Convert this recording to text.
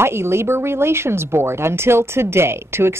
Labor Relations Board until today to